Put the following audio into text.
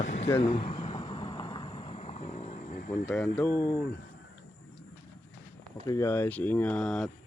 Yan, oh. Oh, pupunta yan doon. Okay guys, ingat.